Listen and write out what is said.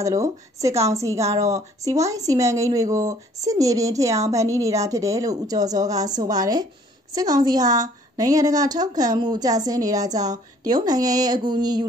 သလို စစ်ကောင်စီကတော့ စီးပွားရေးစီမံကိန်းတွေကို စစ်မြေပြင်ဖြစ်အောင် ဖန်တီးနေတာဖြစ်တယ်လို့ ဦးကျော်စောက ဆိုပါတယ်။ စစ်ကောင်စီဟာ နိုင်ငံတကာထောက်ခံမှုကျဆင်းနေတာကြောင့် တရုတ်နိုင်ငံရဲ့အကူအညီယူ